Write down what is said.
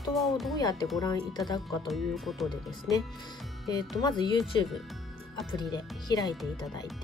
トアをどうやってご覧いただくかということでですね、まず YouTube アプリで開いていただいて。